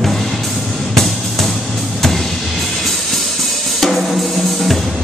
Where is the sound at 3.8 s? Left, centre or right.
Centre.